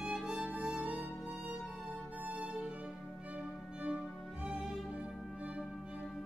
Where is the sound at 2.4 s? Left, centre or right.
Centre.